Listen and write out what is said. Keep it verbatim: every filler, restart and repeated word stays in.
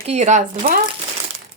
Такий раз, два.